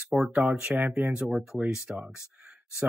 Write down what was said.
Sport dog champions or police dogs. So.